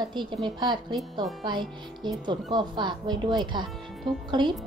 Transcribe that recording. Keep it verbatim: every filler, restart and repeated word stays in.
ที่จะไม่พลาดคลิปต่อไปยายสนก็ฝากไว้ด้วยค่ะ ทุกคลิป